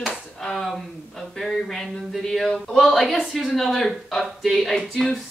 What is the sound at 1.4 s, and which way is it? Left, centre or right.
Speech, centre.